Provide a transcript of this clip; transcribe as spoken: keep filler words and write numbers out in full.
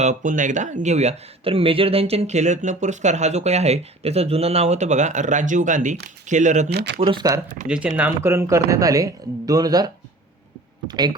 पुन्हा एकदा घेऊया. तर मेजर ध्यानचंद खेलरत्न पुरस्कार हा जो काही आहे, त्याचं जुनं नाव होतं बघा राजीव गांधी खेलरत्न पुरस्कार, ज्याचे नामकरण करण्यात आले दोन हजार एक.